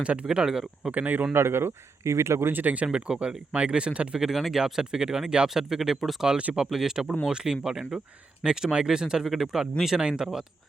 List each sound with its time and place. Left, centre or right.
0.0 s speech: right
0.3 s speech: centre
0.9 s speech: right
1.3 s speech: right
2.0 s speech: right
2.5 s speech: right
2.8 s speech: centre
4.2 s speech: centre